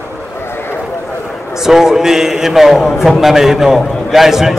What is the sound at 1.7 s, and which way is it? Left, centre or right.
A man's voice, centre.